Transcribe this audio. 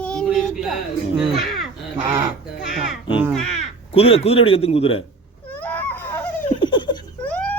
குதிரை, குதிரை எப்படி கத்துங்க குதிரை?